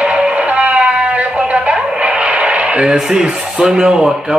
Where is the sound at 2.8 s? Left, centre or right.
Centre.